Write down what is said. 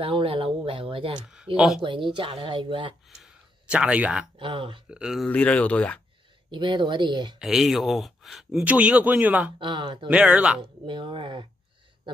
搬过来了500块钱，有个闺女嫁的还远。嫁得远。啊。离这有多远？ 100多里。哎呦，你就一个闺女吗？啊。没儿子。没有儿。那。